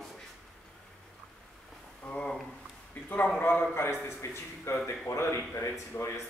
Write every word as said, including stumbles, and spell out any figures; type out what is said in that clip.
Pictura murală, care este specifică decorării pereților, este